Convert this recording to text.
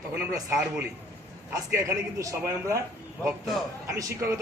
তখন আমরা স্যার বলি। আজকে এখানে কিন্তু সবাই আমরা ভক্ত। আমি শিক্ষকতা।